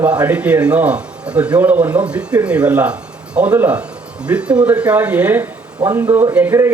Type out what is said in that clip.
ಅಡಿಕೆಯನ್ನು ಅಥವಾ ಜೋಳವನ್ನು ಬಿತ್ತೀರಿ ನೀವೆಲ್ಲ, ಹೌದಲ್ಲ? ಬಿತ್ತುವುದಕ್ಕಾಗಿ ಒಂದು ಎಕರೆಗೆ.